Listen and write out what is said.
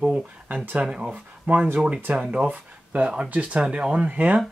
And turn it off. Mine's already turned off, but I've just turned it on here.